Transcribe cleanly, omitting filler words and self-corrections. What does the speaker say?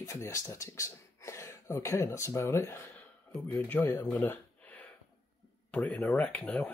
For the aesthetics. Okay, and that's about it. Hope you enjoy it. I'm going to put it in a rack now.